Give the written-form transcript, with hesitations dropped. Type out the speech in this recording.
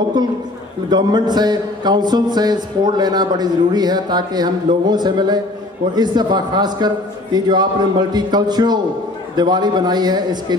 Local government से, council से support लेना बड़ी ज़रूरी है ताकि हम लोगों से मिलें। और इस दफ़ा ख़ासकर कि जो आपने मल्टी कल्चरल दिवाली बनाई है, इसके।